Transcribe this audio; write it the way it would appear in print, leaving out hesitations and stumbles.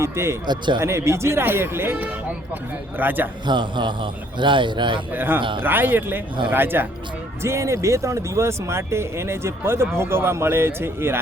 તે. અને બીજી રાય એટલે રાજા. હા હા હા રાય રાય. હા, રાય એટલે રાજા, જે એને 2-3 દિવસ માટે એને જે પદ ભોગવવા મળે છે એ.